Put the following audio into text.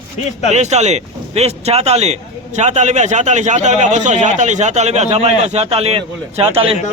45, 20, 46, 46 રૂપિયા, 46, 46 રૂપિયા, 246, 46 રૂપિયા, 46, 46, 46.